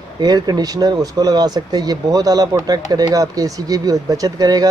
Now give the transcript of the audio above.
Air conditioner उसको लगा सकते हैं। ये बहुत आला प्रोटेक्ट करेगा, आपके एसी की भी बचत करेगा।